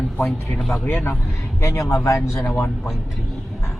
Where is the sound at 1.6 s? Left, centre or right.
Left.